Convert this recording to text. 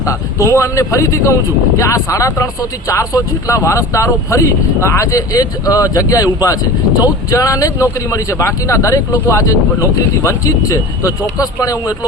તો હું એમને ફરીથી કહું છું કે આ 350થી 400 જેટલા વારસદારો ફરી આજે એ જ જગ્યાએ ઊભા છે. 14 જણાને જ નોકરી મળી છે, બાકીના દરેક લોકો આજે નોકરીથી વંચિત છે. તો ચોક્કસપણે હું એટલો